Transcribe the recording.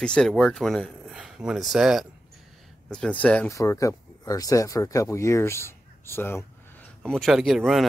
He said it worked when it sat. It's been sat for a couple years. So I'm gonna try to get it running.